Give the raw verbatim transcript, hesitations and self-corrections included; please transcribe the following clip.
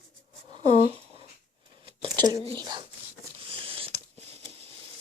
어, 붙여줍니다.